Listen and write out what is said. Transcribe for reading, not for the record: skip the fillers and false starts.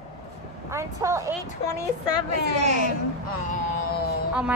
Until 8:27. Oh. Oh my.